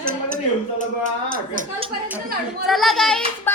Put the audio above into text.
चला गाईज.